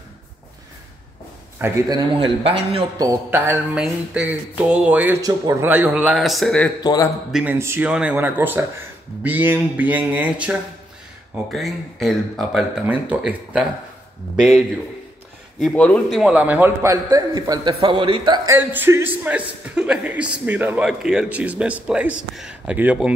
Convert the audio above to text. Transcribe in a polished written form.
Aquí tenemos el baño totalmente todo hecho por rayos láseres, todas las dimensiones, una cosa bien, bien hecha. ¿Ok? El apartamento está bello. Y por último, la mejor parte, mi parte favorita, el Chismes Place. Míralo aquí, el Chismes Place. Aquí yo pondré